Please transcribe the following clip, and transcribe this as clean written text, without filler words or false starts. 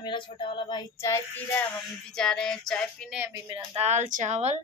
मेरा छोटा वाला भाई चाय पी रहा है, हम भी जा रहे हैं चाय पीने। अभी मेरा दाल चावल।